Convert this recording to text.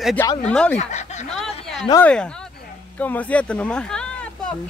Diablo, novia. Novia. Novia. Como 7 nomás. Ah, poquito.